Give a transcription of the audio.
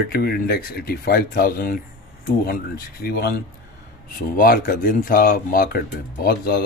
Index 85,261। सोमवार का दिन था, मार्केट में बहुत ज़्यादा।